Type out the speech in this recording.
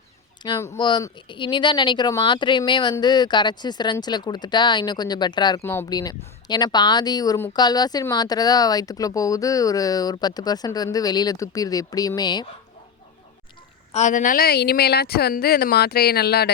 இனிதான் நினைக்கிறோம் மாத்திரையுமே வந்து கரைச்சி சிரஞ்சில் கொடுத்துட்டா இன்னும் கொஞ்சம் பெட்டராக இருக்குமோ அப்படின்னு. ஏன்னா பாதி ஒரு முக்கால்வாசி மாத்திரை தான் வயிற்றுக்குள்ளே போகுது, ஒரு 10% வந்து வெளியில் துப்பிடுது எப்படியுமே. அதனால் இனிமேலாச்சும் வந்து அந்த மாத்திரையை நல்லா.